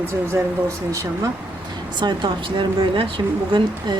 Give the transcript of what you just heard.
Üzerinde olsun inşallah. Sayın takipçilerim böyle. Şimdi bugün.